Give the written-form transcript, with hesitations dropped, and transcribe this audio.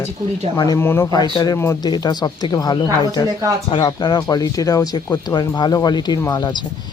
মানে মনো ফাইটারের মধ্যে এটা সব থেকে ভালো ফাইটার। আর আপনারা কোয়ালিটিটাও চেক করতে পারেন, ভালো কোয়ালিটির মাল আছে।